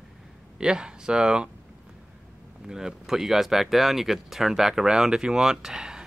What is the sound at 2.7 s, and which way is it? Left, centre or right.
Speech, centre.